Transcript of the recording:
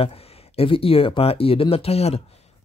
Every year upon year, them not tired.